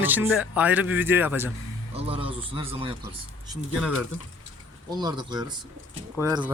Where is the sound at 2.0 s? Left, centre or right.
Centre.